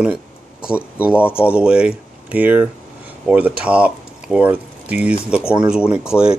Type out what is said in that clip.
Wouldn't lock all the way here, or the top, or the corners wouldn't click.